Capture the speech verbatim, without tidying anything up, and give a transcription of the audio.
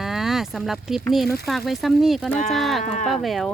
สำหรับคลิปนี้นุชฝากไว้ซ้ำนี่ก็เนาะจ้าของป้าแหวว